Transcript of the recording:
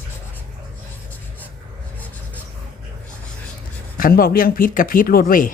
คันบอกเรื่องผิดกับผิดโลดเว้ย